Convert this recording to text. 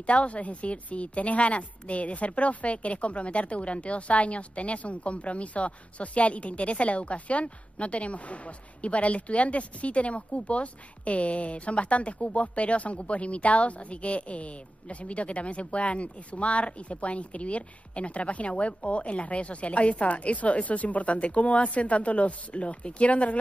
Es decir, si tenés ganas de ser profe, querés comprometerte durante 2 años, tenés un compromiso social y te interesa la educación, no tenemos cupos. Y para el estudiantes sí tenemos cupos, son bastantes cupos, pero son cupos limitados, así que los invito a que también se puedan sumar y se puedan inscribir en nuestra página web o en las redes sociales. Ahí está, eso es importante. ¿Cómo hacen tanto los que quieran dar